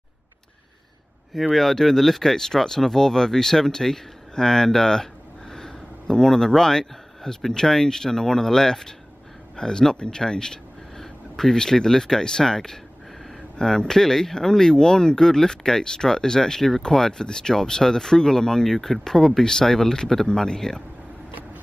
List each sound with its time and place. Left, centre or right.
1.3 s speech: centre